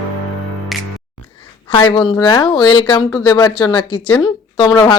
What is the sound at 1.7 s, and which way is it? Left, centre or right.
Speech, centre.